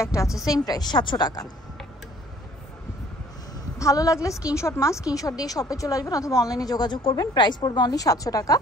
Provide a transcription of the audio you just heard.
একটা আছে, same price 700 টাকা। ভালো লাগলে স্ক্রিনশট দিয়ে শপে চলে আসবেন অথবা অনলাইনে যোগাযোগ করবেন। প্রাইস পড়বে অনলি 700 টাকা।